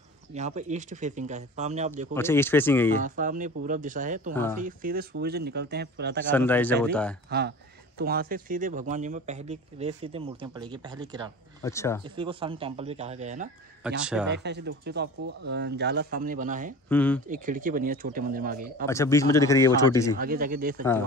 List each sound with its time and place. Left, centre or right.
0.3 s speech: centre
2.1 s speech: centre
3.0 s speech: right
6.3 s speech: centre
7.2 s speech: right; by 11.3 s centre
11.6 s speech: centre
12.0 s speech: centre
13.8 s speech: centre
14.3 s speech: right
16.9 s speech: centre
17.3 s speech: right
18.9 s speech: centre
20.2 s speech: right